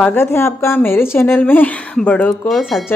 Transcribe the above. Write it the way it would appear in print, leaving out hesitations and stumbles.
स्वागत है आपका मेरे चैनल में। बड़ों को साचा।